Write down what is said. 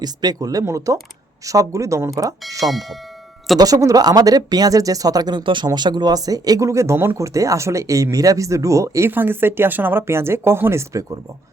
Spray করলে মূলত সবগুলি দমন করা সম্ভব। তো দর্শক বন্ধুরা, আমাদের পেঁয়াজের যে ছত্রাকজনিত সমস্যাগুলো আছে এগুলোকে দমন করতে আসলে এই মিরাভিস ডুও এই ফাঙ্গিসাইডটি আসলে আমরা পেঁয়াজে কখন স্প্রে করব।